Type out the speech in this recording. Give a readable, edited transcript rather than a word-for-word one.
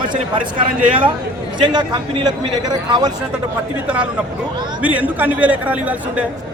సమస్యని పరిష్కారం చేయాలా? నిజంగా కంపెనీలకు మీ దగ్గర కావాల్సినంత పత్తి విత్తనాలు ఉన్నప్పుడు మీరు ఎందుకు అన్ని వేల ఎకరాలు ఇవ్వాల్సి ఉండే?